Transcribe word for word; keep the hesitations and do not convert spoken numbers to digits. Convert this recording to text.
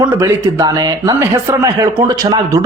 ಬೆಳೀತಿದ್ದಾನೆ, ನನ್ನ ಹೆಸರನ್ನ ಹೇಳ್ಕೊಂಡು ಚೆನ್ನಾಗಿ ದುಡ್ಡು.